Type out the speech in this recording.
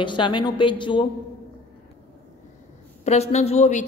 સામેનું પેજ જુઓ, પ્રશ્ન જુઓ.